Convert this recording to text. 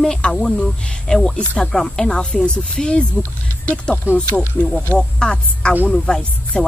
Me Awono ɛwɔ Instagram, ɛna afei nso Facebook, TikTok nso mewɔ hɔ @AwonoVibes. Sɛ.